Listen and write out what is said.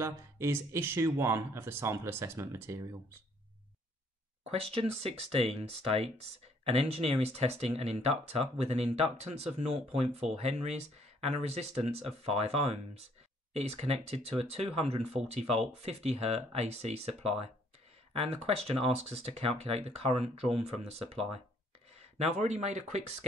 Is issue 1 of the sample assessment materials. Question 16 states, an engineer is testing an inductor with an inductance of 0.4 henries and a resistance of 5 ohms. It is connected to a 240 volt 50 Hz AC supply. And the question asks us to calculate the current drawn from the supply. Now I've already made a quick sketch.